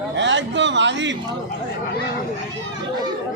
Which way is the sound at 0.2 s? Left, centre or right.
Right.